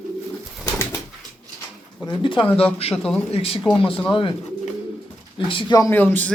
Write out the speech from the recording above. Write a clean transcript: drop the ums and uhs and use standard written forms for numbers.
Oraya bir tane daha kuş atalım. Eksik olmasın abi. Eksik yapmayalım size.